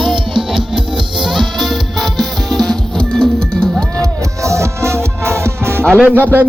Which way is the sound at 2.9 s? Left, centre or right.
Centre.